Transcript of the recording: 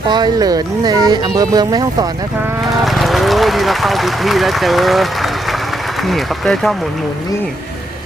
ปอยเหลินในอำเภอเมืองแม่ฮ่องสอนนะครับโอ้ยนี่เราเข้าพื้นที่แล้วเจอ นี่คอปเตอร์ชอบหมุนหมุนๆนี่